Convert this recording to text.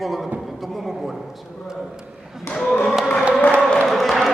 Не буде. Тому ми боремося.